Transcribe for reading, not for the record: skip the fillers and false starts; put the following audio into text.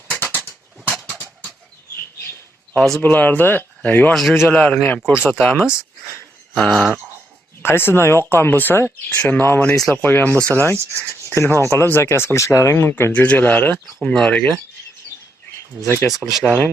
Hozir bularni yosh jo'jalarini ham ko'rsatamiz. Qaysidan yoqqan bo'lsa, o'sha nomini eslab qolgan bo'lsalar, telefon qilib zakaz qilishlaring mumkin. Jo'jalari, tuxumlariga zakaz qilishlaring.